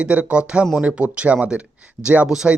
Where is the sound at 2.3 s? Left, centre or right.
Centre.